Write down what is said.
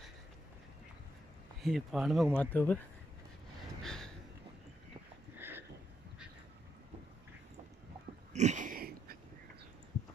ये पहाड़ में घुमाते हुए।